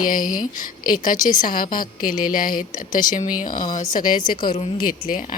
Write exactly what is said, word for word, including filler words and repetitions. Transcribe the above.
आहे. एकाचे सहा भाग केलेले आहेत, तसे मी सगळ्याचे करून घेतले.